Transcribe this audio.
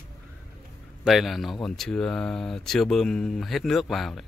Đây là nó còn chưa bơm hết nước vào đấy.